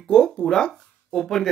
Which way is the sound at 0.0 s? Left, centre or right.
Centre.